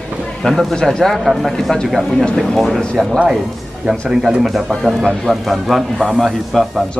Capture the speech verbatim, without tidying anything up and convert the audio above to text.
Dan tentu saja karena kita juga punya stakeholders yang lain yang seringkali mendapatkan bantuan-bantuan umpama hibah, bansos.